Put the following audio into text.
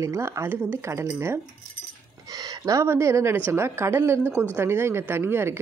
இல்லைங்களா, அது வந்து கடலுங்க. நான் வந்து என்ன நினச்சேன்னா, கடல்லேருந்து கொஞ்சம் தண்ணி தான் இங்கே தனியாக இருக்குது.